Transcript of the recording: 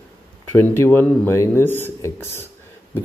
21 minus x.